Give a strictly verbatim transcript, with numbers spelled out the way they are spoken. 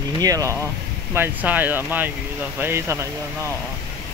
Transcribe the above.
营业了啊，卖菜的、卖鱼的，非常的热闹啊。